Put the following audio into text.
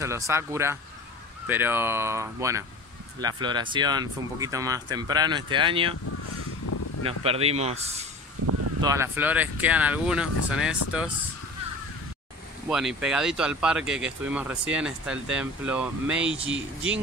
Los sakura, pero bueno, la floración fue un poquito más temprano este año. Nos perdimos todas las flores, quedan algunos que son estos. Bueno, y pegadito al parque que estuvimos recién está el templo Meiji.